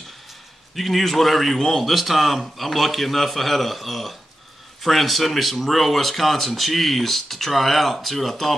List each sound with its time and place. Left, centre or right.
0.7 s speech: centre